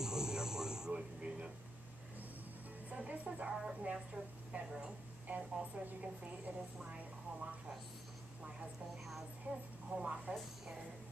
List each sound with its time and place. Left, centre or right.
0.0 s radio: centre
2.9 s music: right
3.8 s a woman's voice: right
6.9 s a sound: right
9.5 s a woman's voice: right
9.8 s a sound: right